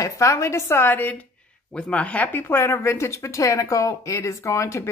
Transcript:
I finally decided with my Happy Planner Vintage Botanical, it is going to